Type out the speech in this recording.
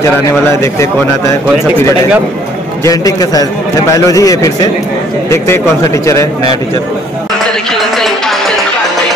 Teacher आने वाला है, देखते हैं कौन आता है, कौन सा पीरियड है। जेनेटिक का शायद है, बायोलॉजी है, फिर से देखते हैं कौन सा टीचर है, नया टीचर।